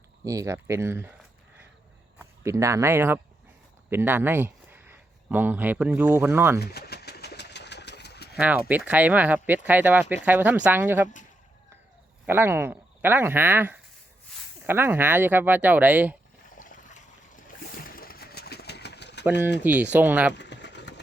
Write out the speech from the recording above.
นี่ก็เป็นด้านในนะครับ เป็นด้านใน มองให้เพิ่นอยู่เพิ่นนอน ห้าวเป็ดไข่มาครับ เป็ดไข่แต่ว่าเป็ดไข่มาทำสั่งอยู่ครับ กำลังหาอยู่ครับว่าเจ้าใด เพิ่นที่ส่งนะครับ